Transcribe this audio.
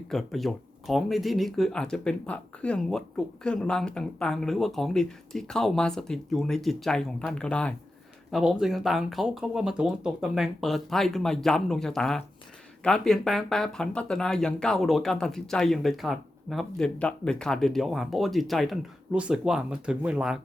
เกิดประโยชน์ ของในที่นี้คืออาจจะเป็นพระเครื่องวัตถุเครื่องรางต่างๆ หรือว่าของดีที่เข้ามาสถิตอยู่ในจิตใจของท่านก็ได้ นะผมสิ่งต่างๆเขาก็มาทวงตกตำแหน่งเปิดไพ่ขึ้นมาย้ำดวงชะตา การเปลี่ยนแปลงแปรผันพัฒนาอย่างก้าวกระโดดการตัดสินใจอย่างเด็ดขาดนะครับเด็ดขาดเด็ดเดี่ยวเพราะว่าจิตใจท่านรู้สึกว่ามันถึงเวลา